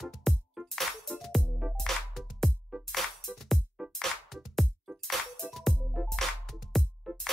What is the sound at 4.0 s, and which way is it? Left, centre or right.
Music, centre.